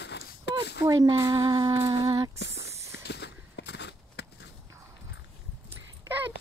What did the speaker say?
Good boy, Max. Good.